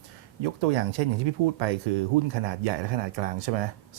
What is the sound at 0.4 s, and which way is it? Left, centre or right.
Speech, right.